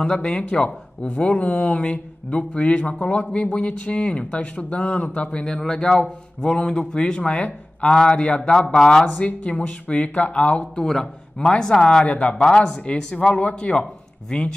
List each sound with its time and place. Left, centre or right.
0.0 s speech: left
5.4 s speech: centre
9.0 s speech: left
10.6 s speech: centre